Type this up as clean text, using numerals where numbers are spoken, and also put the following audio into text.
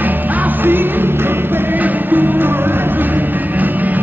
I see the pale moon rising.